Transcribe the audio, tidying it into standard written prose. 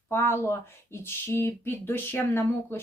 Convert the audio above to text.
Впало і чи під дощем намокло.